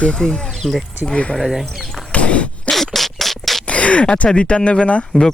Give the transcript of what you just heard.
তুই দেখছি কি করা যায়। আচ্ছা, রিটার্ন নেবে না?